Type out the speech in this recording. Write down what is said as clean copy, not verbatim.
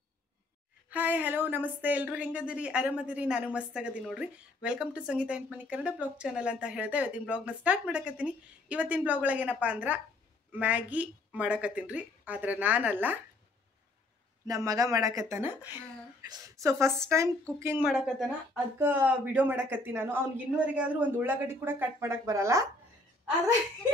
Hi, hello, ನಮಸ್ತೆ. ಎಲ್ಲರೂ ಹೆಂಗದಿರಿ? ಆರಾಮದಿರಿ? ನಾನು ಮಸ್ತಾಗದಿ ನೋಡ್ರಿ. Welcome to Sangeetha and Mani Kannada blog channel ಅಂತ ಹೇಳ್ತಾ ಇವತ್ತಿನ ಬ್ಲಾಗ್ನ ಸ್ಟಾರ್ಟ್ ಮಾಡಕತ್ತೀನಿ. ಇವತ್ತಿನ ಬ್ಲಾಗ್ ಒಳಗೆ ಏನಪ್ಪ ಅಂದ್ರೆ ಮ್ಯಾಗಿ ಮಾಡಕತ್ತೀನಿ ರೀ. ಆದ್ರೆ ನಾನಲ್ಲ, ನಮ್ಮ ಮಗ ಮಾಡಕತ್ತಾನ. So first time cooking ಮಾಡಕತ್ತಾನ, ಅದಕ್ಕೆ ವಿಡಿಯೋ ಮಾಡಕತ್ತೀನಿ ನಾನು. ಅವ್ನಿಗೆ ಇನ್ನೂವರೆಗೆ ಆದ್ರೂ ಒಂದು ಉಳ್ಳಾಗಡ್ಡಿ ಕೂಡ ಕಟ್ ಮಾಡಕ್ ಬರಲ್ಲ. ಆದ್ರೆ.